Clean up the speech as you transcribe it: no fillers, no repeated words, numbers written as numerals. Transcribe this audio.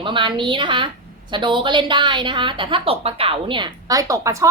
ประมาณนี้นะคะชะโดก็เล่นได้นะคะ แต่ถ้าตกปลาเก๋าเนี่ยเอ้ยตกปลาช่อน